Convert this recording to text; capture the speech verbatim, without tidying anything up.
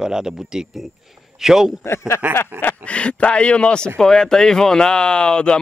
Chorada Botequim. Show? Tá aí o nosso poeta Ivonaldo.